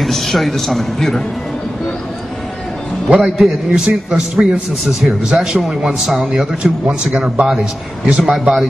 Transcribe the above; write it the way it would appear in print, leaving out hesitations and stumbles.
Just show you this on the computer. What I did, and you see there's three instances here. There's actually only one sound. The other two, once again, are bodies. These are my body.